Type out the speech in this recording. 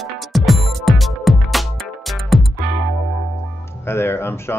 Hi there, I'm Sean.